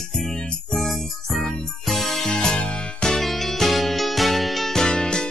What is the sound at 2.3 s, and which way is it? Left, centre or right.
Music, centre.